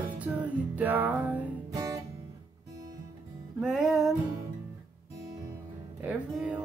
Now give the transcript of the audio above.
Till you die, man. Everyone.